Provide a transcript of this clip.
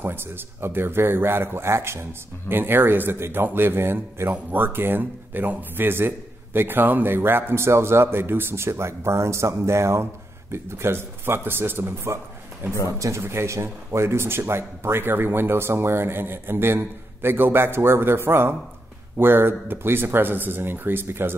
Consequences of their very radical actions in areas that they don't live in, they don't work in, they don't visit. They come, they wrap themselves up, they do some shit like burn something down because fuck the system and fuck gentrification, or they do some shit like break every window somewhere and then they go back to wherever they're from, where the police presence isn't increased because of